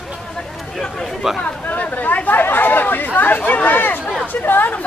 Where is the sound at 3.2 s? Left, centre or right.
Left.